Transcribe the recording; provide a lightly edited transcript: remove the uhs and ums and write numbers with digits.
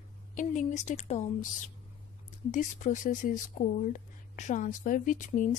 In linguistic terms, this process is called transfer, which means